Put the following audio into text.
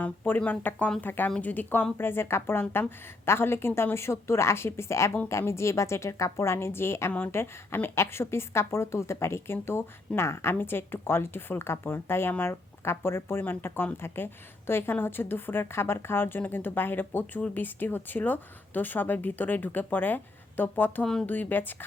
পরিমাণটা কম থাকে। আমি যদি কম প্রাইসের কাপড় আনতাম তাহলে কিন্তু আমি 70-80 পিস, এবং আমি যে বাজেটের কাপড় আনি, যে অ্যামাউন্টের, আমি 100 পিস কাপড়ও তুলতে পারি। কিন্তু না, আমি চাই একটু কোয়ালিটিফুল কাপড়, তাই আমার কাপড়ের পরিমাণটা কম থাকে। তো এখানে হচ্ছে দুপুরের খাবার খাওয়ার জন্য কিন্তু বাইরে প্রচুর বৃষ্টি হচ্ছিল, তো সবাই ভিতরে ঢুকে পড়ে। তো প্রথম দুই ব্যাচ।